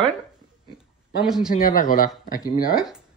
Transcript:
A ver, vamos a enseñar la cola. Aquí, mira, ¿ves?